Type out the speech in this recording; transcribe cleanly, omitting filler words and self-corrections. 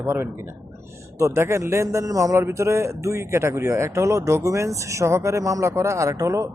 পারবেন কিনা। তো দেখেন, লেনদেনের মামলার ভিতরে দুই ক্যাটাগরি হয়, একটা হলো ডকুমেন্টস সহকারে মামলা করা, আর একটা হলো